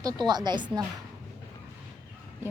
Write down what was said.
Tutuwa guys na.